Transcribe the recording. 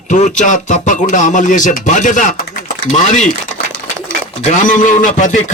తూచా తప్పకుండా అమలు చేసే బాధ్యత మాది. గ్రామంలో ఉన్న ప్రతి